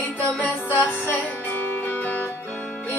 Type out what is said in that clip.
היית משחק.